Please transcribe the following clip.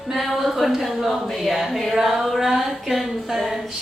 แม้ว่าคนทั้งโลกไม่อยากให้เรารักกันแต่